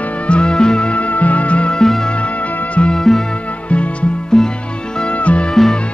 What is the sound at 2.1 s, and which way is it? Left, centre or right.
Music, left.